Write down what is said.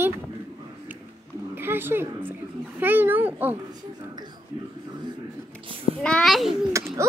Cash it. Hey, no. Oh.